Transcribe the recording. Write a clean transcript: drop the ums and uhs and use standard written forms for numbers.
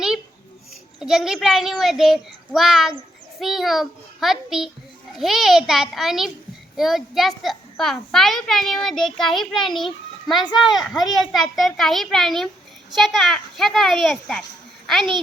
जंगली प्राणीमध्ये वाघ, सिंह, हत्ती हे येतात. आणि जास्त पाळीव प्राण्यामध्ये काही प्राणी मांसाहारी असतात, तर काही प्राणी शाकाहारी असतात. आणि.